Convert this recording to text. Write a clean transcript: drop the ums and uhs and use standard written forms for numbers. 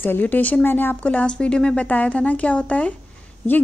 Salutation मैंने आपको last video में बताया था ना क्या होता है, ये।